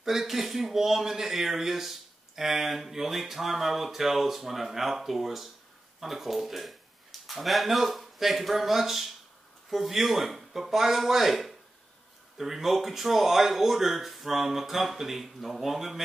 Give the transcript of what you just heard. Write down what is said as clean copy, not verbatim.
But it keeps me warm in the areas, and the only time I will tell is when I'm outdoors on a cold day. On that note, thank you very much for viewing. But by the way, the remote control I ordered from a company no longer